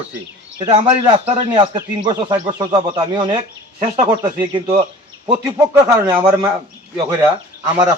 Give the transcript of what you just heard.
করছি। কিন্তু আমার এই রাস্তাটা নিয়ে আজকে 3 বছর 4 বছর যাবত আমি অনেক চেষ্টা করতেছি, কিন্তু প্রতিপক্ষের কারণে আমার ইয়ে কইরা আমার।